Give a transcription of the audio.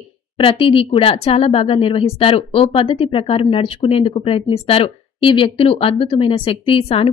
ప్రతిదీ కూడా చాలా బాగా నిర్వహిస్తారు. ఓ పద్ధతి ప్రకారం నడుచుకునేందుకు ప్రయత్నిస్తారు. ఈ వ్యక్తులు అద్భుతమైన శక్తి,